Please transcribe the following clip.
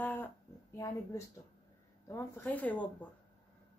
يعني blister، تمام، فخايفه يوبر.